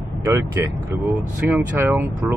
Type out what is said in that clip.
10개, 그리고 승용차용